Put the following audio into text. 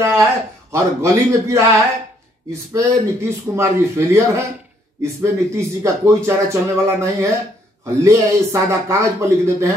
रहा है, हर गली में पी रहा है। इस पे नीतीश कुमार जी फेलियर है, इस पे नीतीश जी का कोई चारा चलने वाला नहीं है। ले आए सादा कागज पर लिख देते हैं।